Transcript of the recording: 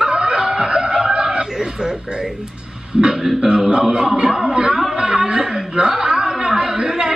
It's so crazy. You got it. I don't know how to do that.